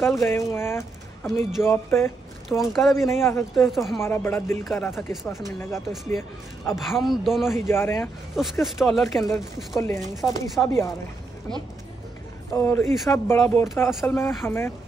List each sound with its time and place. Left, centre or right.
0.0 s speech: centre
12.5 s speech: centre